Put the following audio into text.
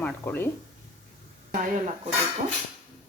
ಮಾಡ್ಕೊಳ್ಳಿ. ಆಯಲ್ ಹಾಕ್ಕೋಬೇಕು.